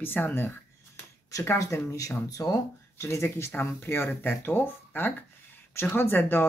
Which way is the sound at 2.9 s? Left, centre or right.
Left.